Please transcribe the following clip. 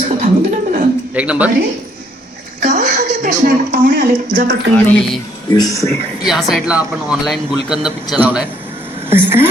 थांबू दे ना मला. एक नंबर. अरे का, हा काय प्रश्न आहे? पाहुणे आले, जा पटकन घेऊन ये. आणि या साईडला आपण ऑनलाईन गुलकंद पिक्चर लावलाय. बसताय?